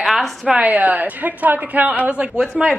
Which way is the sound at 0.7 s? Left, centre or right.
Right.